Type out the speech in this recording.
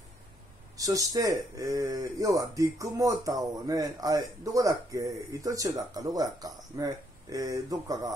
そして、要はビッグモーターをね、あれどこだっけ、伊藤忠だっかどこだっかね、どっかが。